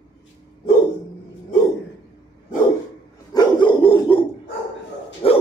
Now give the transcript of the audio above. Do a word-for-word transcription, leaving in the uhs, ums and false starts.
(no speech)